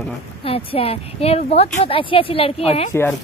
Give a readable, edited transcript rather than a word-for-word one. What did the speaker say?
अच्छा, यहाँ पे बहुत बहुत अच्छी अच्छी लड़कियाँ हैं। अच्छी यार।